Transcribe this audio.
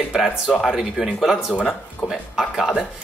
Il prezzo arrivi più o meno in quella zona, come accade.